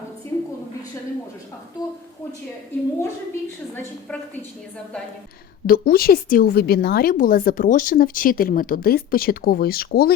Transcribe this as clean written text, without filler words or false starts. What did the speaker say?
Оцінку, ну, більше не можеш. А хто хоче і може більше, значить, практичні завдання. До участі у вебінарі була запрошена вчитель-методист початкової школи.